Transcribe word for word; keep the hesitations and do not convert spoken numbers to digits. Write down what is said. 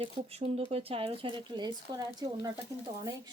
খুব সুন্দর করে চারো সাইডে একটা লেস করা আছে। ওড়নাটা কিন্তু অনেক।